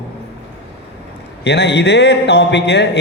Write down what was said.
ஏன்னா இதே டாப்பிக்கை.